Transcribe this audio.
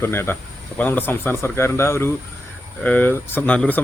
കേട്ടാ. അപ്പോൾ നമ്മുടെ സംസ്ഥാന സർക്കാരിന്റെ ഒരു നല്ലൊരു.